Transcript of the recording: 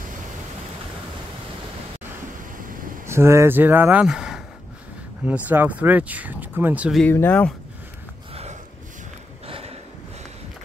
So there's Yr Aran and the South Ridge coming to view now.